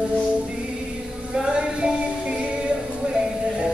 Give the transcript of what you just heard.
Be right here waiting.